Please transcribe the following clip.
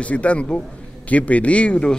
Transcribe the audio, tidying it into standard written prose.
Solicitando qué peligros.